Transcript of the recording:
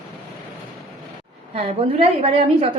হ্যাঁ বন্ধুরা, এবারে আমি যত